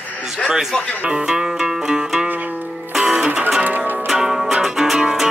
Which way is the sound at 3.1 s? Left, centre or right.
Right.